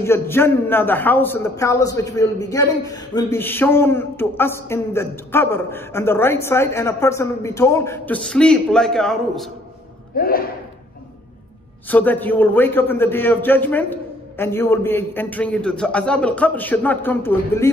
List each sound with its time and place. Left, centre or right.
0.0 s a man's voice: centre
10.1 s speech: left
11.9 s a man's voice: centre